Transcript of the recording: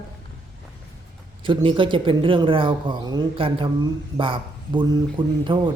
ชุดนี้ก็จะเป็นเรื่องราวของการทำบาปบุญคุณโทษ